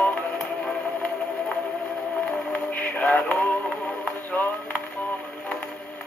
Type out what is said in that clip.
Shadows are falling.